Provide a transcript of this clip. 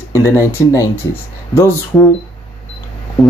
In the 1990s, those who